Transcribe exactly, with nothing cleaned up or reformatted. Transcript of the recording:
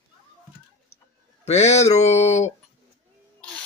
Pedro.